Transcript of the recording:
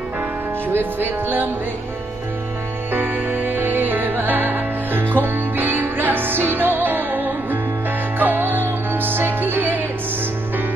Jo he fet la meva. Com viure si no, com ser qui ets.